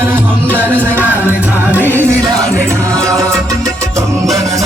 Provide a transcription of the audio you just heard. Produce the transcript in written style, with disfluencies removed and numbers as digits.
(no speech)